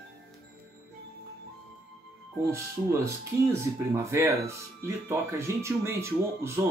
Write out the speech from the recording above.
Com suas 15 primaveras, lhe toca gentilmente os